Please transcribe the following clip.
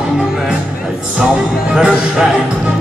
Het Zonneschijn.